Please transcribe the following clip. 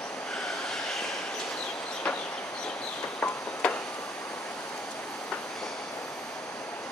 (no speech)